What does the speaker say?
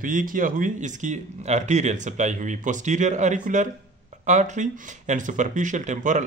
तो ये क्या हुई, इसकी आर्टीरियल सप्लाई हुई, posterior auricular artery and superficial temporal।